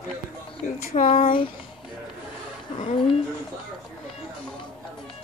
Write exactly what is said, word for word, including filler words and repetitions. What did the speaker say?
Retry. And.